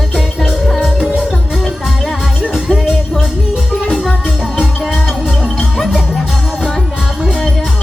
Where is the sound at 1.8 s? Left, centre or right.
Centre.